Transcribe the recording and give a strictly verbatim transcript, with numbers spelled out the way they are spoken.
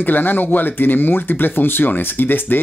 Que la Nano Wallet tiene múltiples funciones y desde